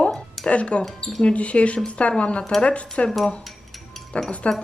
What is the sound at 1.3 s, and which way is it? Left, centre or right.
Speech, left.